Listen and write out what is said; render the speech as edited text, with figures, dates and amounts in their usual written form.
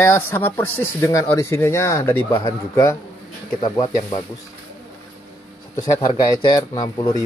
Sama persis dengan orisinilnya, dari bahan juga kita buat yang bagus. Satu set harga ecer 60.000.